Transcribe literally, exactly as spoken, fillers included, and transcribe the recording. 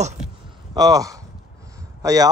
Oh, oh yeah.